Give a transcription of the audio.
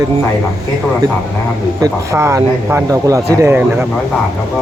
ใส่หลังเคสโทรศัพท์นะครับหรือ เป็นพานดอกกุหลาบสีแดงนะครับ 100 บาทแล้วก็